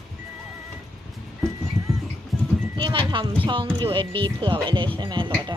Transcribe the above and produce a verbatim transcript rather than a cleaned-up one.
นี่มันทำช่อง ยู เอส บี เผื่อไว้เลยใช่ไหมรถอะ